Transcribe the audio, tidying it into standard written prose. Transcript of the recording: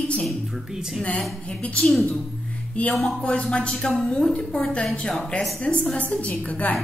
Repeating. Né? Repetindo. E é uma coisa, uma dica muito importante, ó. Presta atenção nessa dica, guys.